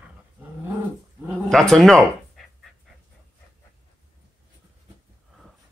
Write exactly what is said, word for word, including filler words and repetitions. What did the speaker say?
That's a no.